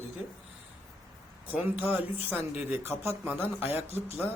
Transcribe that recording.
Dedi. Kontağı lütfen dedi kapatmadan ayaklıkla.